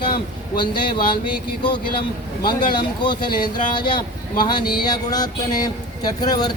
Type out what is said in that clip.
Vande Valmiki ಕೋಕಿಲಂ. Mangalam ಕೋಸಲೇಂದ್ರಾಯ ಮಹನೀಯ ಗುಣಾತ್ಮನೆ Chakravarti.